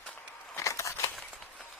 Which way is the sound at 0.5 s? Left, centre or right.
Left.